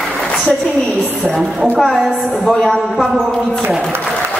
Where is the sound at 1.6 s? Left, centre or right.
Centre.